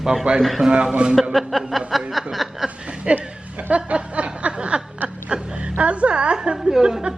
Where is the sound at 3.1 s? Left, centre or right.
Right.